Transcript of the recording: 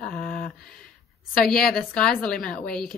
So yeah, the sky's the limit where you can